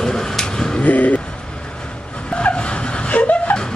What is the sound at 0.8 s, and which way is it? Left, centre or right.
Speech, left.